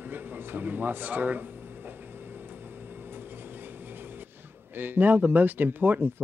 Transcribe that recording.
Some mustard. Now the most important